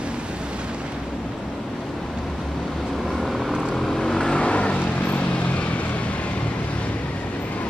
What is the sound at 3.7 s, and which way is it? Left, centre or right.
Vehicle, centre.